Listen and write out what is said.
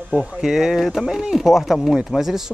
Porque também nem importa muito, mas eles